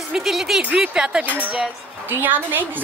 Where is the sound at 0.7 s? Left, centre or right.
Centre.